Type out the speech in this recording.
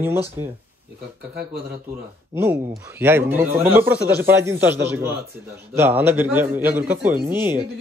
Не в Москве. И какая квадратура? Ну, мы просто даже про один этаж даже говорим. 120 даже, да? Да, она говорит, я говорю, какой? Нет.